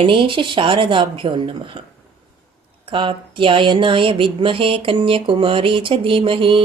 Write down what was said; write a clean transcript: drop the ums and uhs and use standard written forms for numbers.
ಗಣೇಶ ಶಾರದಾಭ್ಯೋ ನಮಃ. ಕಾತ್ಯಾಯನಾಯ ವಿದ್ಮಹೇ ಕನ್ಯಾಕುಮಾರಿ ಚ ಧೀಮಹಿ.